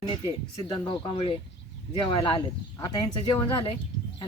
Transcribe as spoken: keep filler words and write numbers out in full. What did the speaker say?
नेते सिद्धांत भाऊ कांबळे जेवायला आलेत. आता ह्यांचं जेवण झालंय.